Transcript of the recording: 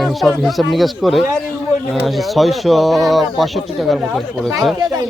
সব হিসাব নিকাশ করে 665 টাকার মতন পড়েছে।